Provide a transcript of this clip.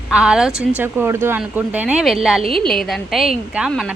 ఆలోచించకూడదు అనుకుంటేనే వెళ్ళాలి, లేదంటే ఇంకా మన.